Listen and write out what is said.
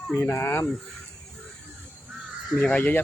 มีน้ำ มีอะไรเยอะแยะ